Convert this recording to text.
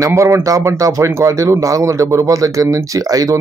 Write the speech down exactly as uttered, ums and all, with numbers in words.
Number one top and top fine క్వాలిటీలు నాలుగు వందల డెబ్బై రూపాయల దగ్గర నుంచి ఐదు.